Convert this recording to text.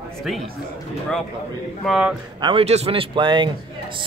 Steve. Rob. Mark. And we've just finished playing